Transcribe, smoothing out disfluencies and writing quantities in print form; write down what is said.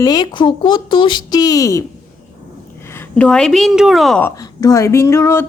খুকু তুষ্টি। ঢয়বিন্দু র, ঢয়বিন্দু।